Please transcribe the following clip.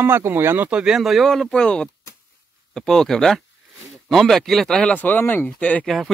Como ya no estoy viendo, yo lo puedo quebrar. No, hombre, aquí les traje la soda, men. Ustedes que.